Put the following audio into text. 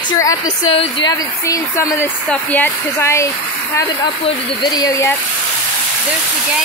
Future episodes, you haven't seen some of this stuff yet because I haven't uploaded the video yet. There's the gang.